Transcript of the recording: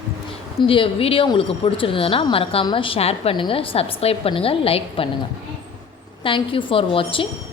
இந்த வீடியோ உங்களுக்கு பிடிச்சிருந்ததுன்னா மறக்காமல் ஷேர் பண்ணுங்கள், சப்ஸ்கிரைப் பண்ணுங்கள், லைக் பண்ணுங்கள். Thank you for வாட்சிங்.